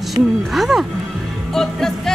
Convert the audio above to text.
Chingada.